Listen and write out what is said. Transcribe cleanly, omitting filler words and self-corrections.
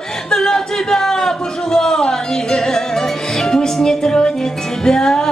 Для тебя пожелание, пусть не тронет тебя.